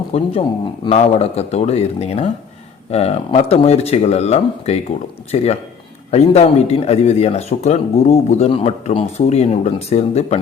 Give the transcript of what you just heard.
கொஞ்சம் நாவடக்கத்தோடு இருந்தீங்கன்னா மற்ற முயற்சிகள் எல்லாம் கைகூடும். சரியா? ஐந்தாம் வீட்டின் அதிபதியான சுக்கிரன் குரு, புதன் மற்றும் சூரியனுடன் சேர்ந்து